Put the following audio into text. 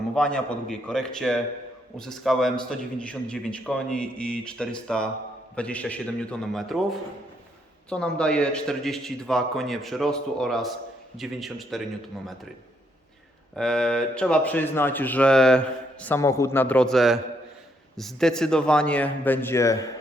Hamowania po drugiej korekcie uzyskałem 199 koni i 427 Nm, co nam daje 42 konie przyrostu oraz 94 Nm. Trzeba przyznać, że samochód na drodze zdecydowanie będzie